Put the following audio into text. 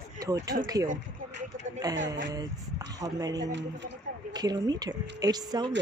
To Tokyo, it's how many kilometer? 8,000.